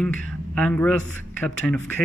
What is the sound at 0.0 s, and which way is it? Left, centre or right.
Speech, centre.